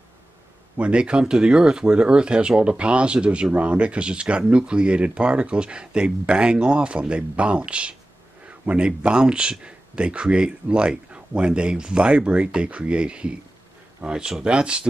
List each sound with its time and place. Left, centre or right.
0.7 s speech: centre